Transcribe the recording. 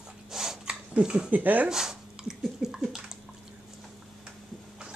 Yes.